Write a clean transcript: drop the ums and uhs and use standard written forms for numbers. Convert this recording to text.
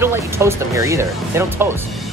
Don't let you toast them here either. They don't toast.